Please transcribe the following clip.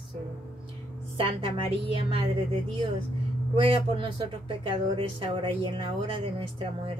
Santa María, Madre de Dios, ruega por nosotros pecadores, ahora y en la hora de nuestra muerte.